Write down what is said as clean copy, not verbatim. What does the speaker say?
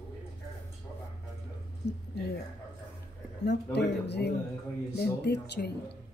Doctor Dentistry.